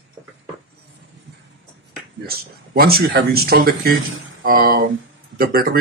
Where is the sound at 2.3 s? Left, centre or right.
Right.